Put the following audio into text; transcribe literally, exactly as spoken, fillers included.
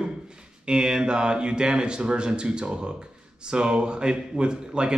And uh, you damage the version two tow hook. So it, with like